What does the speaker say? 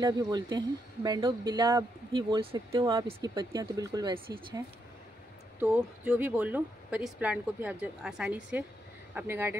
भी बोलते हैं, मैंडोविला भी बोल सकते हो आप। इसकी पत्तियां तो बिल्कुल वैसी ही हैं, तो जो भी बोल लो, पर इस प्लांट को भी आप जब आसानी से अपने गार्डन।